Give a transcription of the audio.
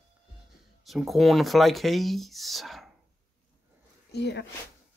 Some corn flakies. Yeah.